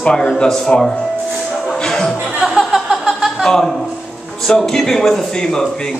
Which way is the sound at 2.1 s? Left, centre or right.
Centre.